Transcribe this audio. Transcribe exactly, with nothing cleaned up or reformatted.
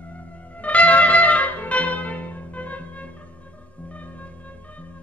(no speech)